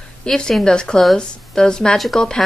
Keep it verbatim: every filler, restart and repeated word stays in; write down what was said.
You've seen those clothes, those magical.